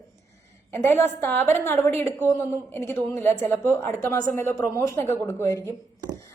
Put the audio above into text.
എന്തായാലും ആ സ്ഥാപനം നടപടി എടുക്കുമെന്നൊന്നും എനിക്ക് തോന്നുന്നില്ല. ചിലപ്പോൾ അടുത്ത മാസം വല്ല പ്രൊമോഷനൊക്കെ കൊടുക്കുമായിരിക്കും.